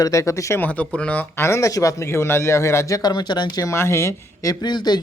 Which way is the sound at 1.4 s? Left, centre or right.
Left.